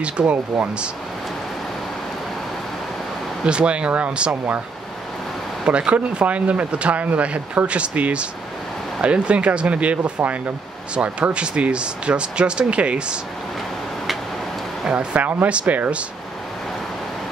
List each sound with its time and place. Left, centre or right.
0.0 s speech: right
3.4 s speech: right
5.7 s speech: right
15.1 s speech: right
15.4 s speech: right